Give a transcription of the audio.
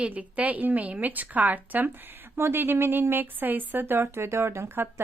Birlikte ilmeğimi çıkarttım. Modelimin ilmek sayısı 4 ve 4'ün katları.